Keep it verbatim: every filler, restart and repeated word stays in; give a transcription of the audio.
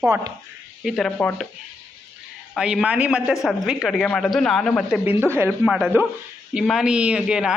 Pot, ಈ ಥರ pot. Imani ಮತ್ತು ಸದ್ವಿಕ್ ಅಡುಗೆ ಮಾಡೋದು, ನಾನು ಮತ್ತು ಬಿಂದು ಹೆಲ್ಪ್ ಮಾಡೋದು. ಇಮಾನಿಗೆ ನಾನು.